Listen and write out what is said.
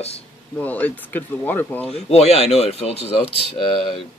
Well, it's good for the water quality. Well, yeah, I know it filters out.